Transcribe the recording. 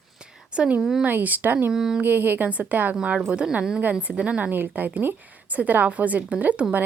So ನಿಮ್ಮ ಇಷ್ಟ, ನಿಮಗೆ ಹೇಗೆ ಅನಿಸುತ್ತೆ ಹಾಗೆ ಮಾಡ್ಬೋದು. ನನಗೆ ಅನಿಸಿದ್ದನ್ನು ನಾನು ಹೇಳ್ತಾ ಇದ್ದೀನಿ. ಸೊ ಈ ಥರ ಆಪೋಸಿಟ್ ಬಂದರೆ ತುಂಬಾ.